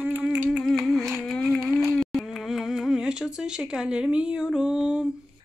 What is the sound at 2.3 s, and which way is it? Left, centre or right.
Speech, centre.